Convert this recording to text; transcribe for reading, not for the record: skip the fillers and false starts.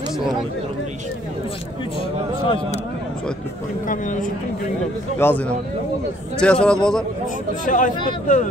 Assalomu alaykum. 3 aytib turibman. Yozing. Nechaga so'radi bozor? Şey aytib turibdi.